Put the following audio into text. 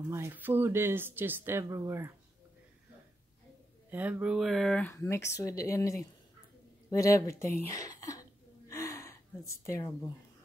My food is just everywhere. Everywhere, mixed with anything, with everything. That's terrible.